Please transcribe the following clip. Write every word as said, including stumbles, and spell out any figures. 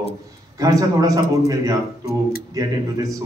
घर से थोड़ा सपोर्ट मिल गया to get into this.